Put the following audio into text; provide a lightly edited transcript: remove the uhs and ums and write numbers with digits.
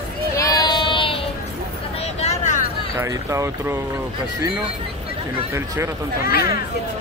Ahí está otro casino, el Hotel Sheraton también.